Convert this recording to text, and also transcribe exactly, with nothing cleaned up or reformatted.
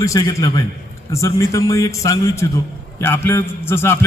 परीक्षा घेतल्या पाहिजे. आणि सर, मी तर मग एक सांगू इच्छितो की आपल्या जसं आपल्या.